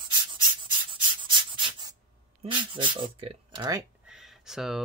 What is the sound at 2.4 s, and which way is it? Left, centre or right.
Speech, right.